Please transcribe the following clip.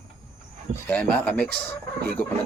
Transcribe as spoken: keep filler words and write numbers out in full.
Kaya mga kamix, higop na.